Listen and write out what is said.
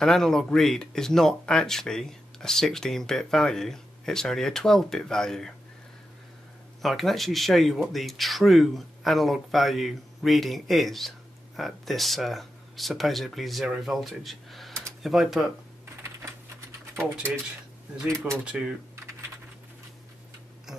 An analog read is not actually a 16-bit value, it's only a 12-bit value. Now I can actually show you what the true analog value reading is at this supposedly zero voltage. If I put voltage is equal to,